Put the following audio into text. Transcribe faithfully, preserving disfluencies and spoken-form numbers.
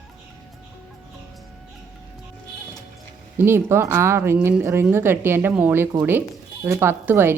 ഇനിയിപ്പോൾ ആ റിങ്ങിൻ റിങ് കെട്ടിയതിന്റെ മുകളിൽ കൂടി ഒരു പത്ത് വരി.